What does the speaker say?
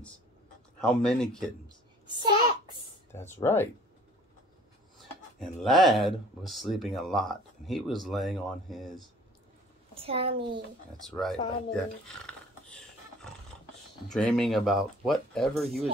How many kittens? 6. That's right. And Lad was sleeping a lot, and he was laying on his tummy. That's right, like that. Dreaming about whatever he was.